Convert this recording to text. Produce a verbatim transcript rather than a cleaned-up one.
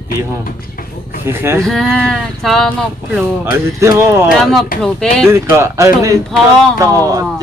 Đi không? Cho một lù. Ờ, thế mà. Cho một lù bé. Cái cáiพ่อ。